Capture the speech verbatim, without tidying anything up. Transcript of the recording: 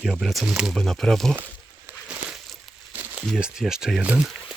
I obracam głowę na prawo. I jest jeszcze jeden.